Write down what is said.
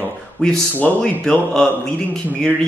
We've slowly built a leading community.